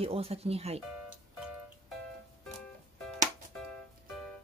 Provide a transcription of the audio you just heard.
大さじ2杯。